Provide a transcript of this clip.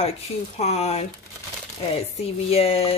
A coupon at CVS.